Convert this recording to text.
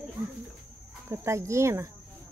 Que está llena.